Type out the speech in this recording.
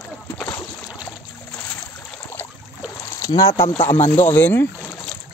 Nga tamtah aman doh uvin.